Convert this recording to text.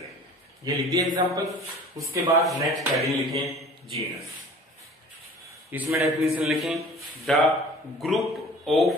ये लिख दिया एग्जांपल। उसके बाद नेक्स्ट हेडिंग लिखें जीनस। इसमें डेफिनेशन लिखें the group of